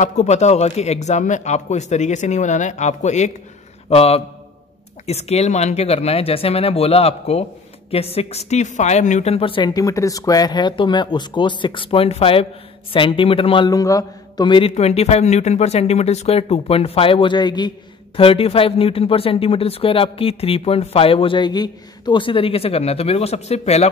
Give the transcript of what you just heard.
आपको पता होगा कि एग्जाम में आपको इस तरीके से नहीं बनाना है, आपको एक स्केल मान के करना है। जैसे मैंने बोला आपको कि 65 न्यूटन पर सेंटीमीटर स्क्वायर है तो मैं उसको 6.5 सेंटीमीटर मान लूंगा, तो मेरी 25 न्यूटन पर सेंटीमीटर स्क्वायर 2.5 हो जाएगी, 35 न्यूटन पर सेंटीमीटर स्क्वायर आपकी 3.5 हो जाएगी। तो उसी तरीके से करना है। तो मेरे को सबसे पहला